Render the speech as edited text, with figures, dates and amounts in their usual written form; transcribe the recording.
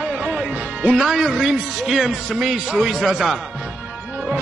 U najrimskijem smislu izraza.